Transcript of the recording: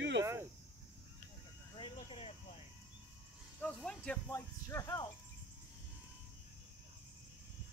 Beautiful. That's a great looking airplane. Those wingtip lights sure help.